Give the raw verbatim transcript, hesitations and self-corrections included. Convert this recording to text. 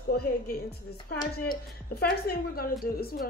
Go ahead and get into this project. The first thing we're gonna do is we're gonna